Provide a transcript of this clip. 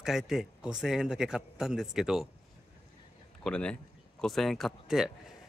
使えて5000円だけ買ったんですけど、これね、5000円買って。